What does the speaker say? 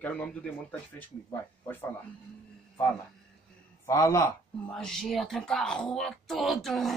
Quero o nome do demônio que tá de frente comigo. Vai, pode falar. Fala. Fala! Magia tranca a rua tudo.